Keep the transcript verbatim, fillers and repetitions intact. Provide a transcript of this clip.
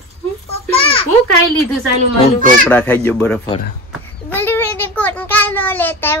હું ખાઈ લીધું સાનું માનું? હું ટોપરા ખાઈ ગયો બરફ વાળા. બોલી મેને કોણ કા નો લેતા.